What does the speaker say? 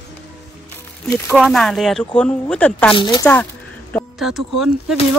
เห็ดกอหน้าแหล่ทุกคน อู้ ตันๆ เลยจ้า จ้าทุกคน ยายวีมา